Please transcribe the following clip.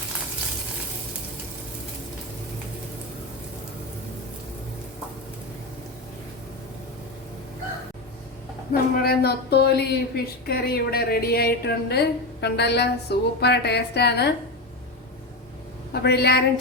നമ്മുടെ നത്തോലി fish curry ഇവിടെ ready ആയിട്ടുണ്ട്. കണ്ടല്ലോ, സൂപ്പർ ടേസ്റ്റാണ്. അപ്പോഴെല്ലാവരും.